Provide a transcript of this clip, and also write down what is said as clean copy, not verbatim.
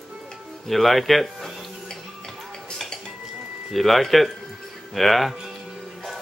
You like it? You like it? Yeah?